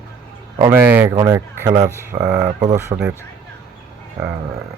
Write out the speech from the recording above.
অনেক অনেক খেলার প্রদর্শনীর।